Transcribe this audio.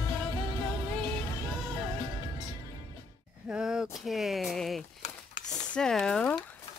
Of a lonely heart. Okay, so.